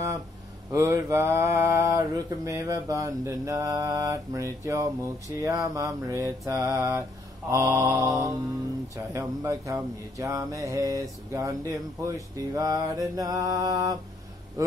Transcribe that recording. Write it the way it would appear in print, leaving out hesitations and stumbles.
Urvarukamiva bandhanat Mrityo Mukshiyam Amritat. Om Chayambakam Yajamahe Sugandhim Pushtivardhanam.